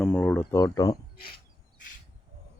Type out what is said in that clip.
நம்மளோட தோட்டம்.